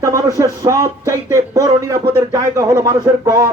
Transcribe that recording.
মানুষের সব চাইতে বড় নিরাপদের জায়গা হলো মানুষের ঘর।